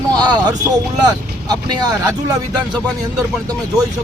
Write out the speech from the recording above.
આ હર્ષો ઉલ્લાસ આપણી આ રાજુલા વિધાનસભાની અંદર પણ તમે જોઈ શકો.